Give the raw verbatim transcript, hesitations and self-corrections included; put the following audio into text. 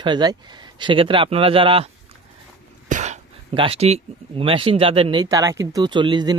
হয়ে যায়। সেক্ষেত্রে আপনারা যারা গাছটি মেশিন যাদের নেই তারা কিন্তু চল্লিশ দিন।